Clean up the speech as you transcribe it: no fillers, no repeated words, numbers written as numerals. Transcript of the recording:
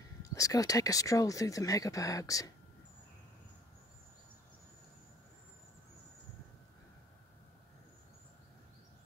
Let's go take a stroll through the megabugs.